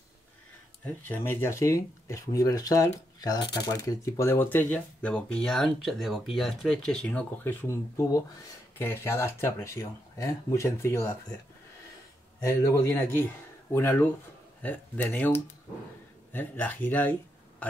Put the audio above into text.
Se mete así, es universal, se adapta a cualquier tipo de botella, de boquilla ancha, de boquilla estrecha, si no cogéis un tubo que se adapte a presión, ¿eh? Muy sencillo de hacer. Luego tiene aquí una luz de neón, la giráis.